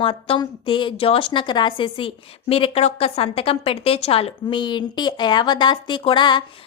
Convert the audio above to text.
మొత్తం జ్యోత్స్నకు రాసేసి మీరు ఇక్కడ ఒక్క సంతకం పెడితే చాలు, మీ ఇంటి యావదాస్తి కూడా.